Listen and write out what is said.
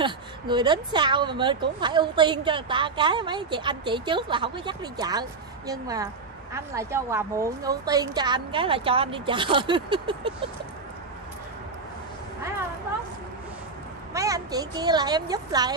Người đến sau mà mình cũng phải ưu tiên cho người ta cái, mấy chị anh chị trước là không có dắt đi chợ, nhưng mà anh là cho quà muộn, ưu tiên cho anh cái là cho anh đi chợ. Phải không anh Phúc? Mấy anh chị kia là em giúp là.